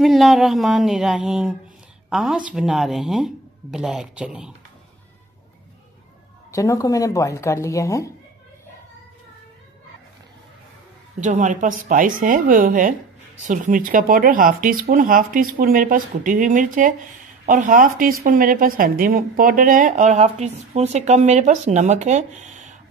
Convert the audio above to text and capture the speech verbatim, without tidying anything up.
बिस्मिल्लाहिर्रहमानिर्रहीम। आज बना रहे हैं ब्लैक चने। चनों को मैंने बॉईल कर लिया है। जो हमारे पास स्पाइस है वो है सुर्ख मिर्च का powder half teaspoon, half teaspoon मेरे पास कुटी हुई मिर्च है और हाफ टी स्पून मेरे पास हल्दी पाउडर है और half teaspoon से कम मेरे पास नमक है।